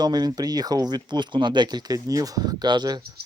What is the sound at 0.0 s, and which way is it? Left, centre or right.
Speech, right.